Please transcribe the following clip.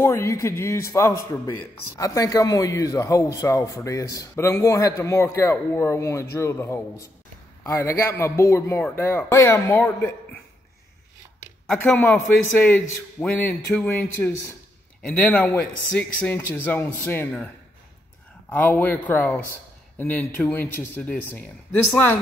Or you could use Forstner bits. I think I'm gonna use a hole saw for this, but I'm gonna have to mark out where I wanna drill the holes. All right, I got my board marked out. The way I marked it, I come off this edge, went in 2 inches, and then I went 6 inches on center, all the way across, and then 2 inches to this end. This line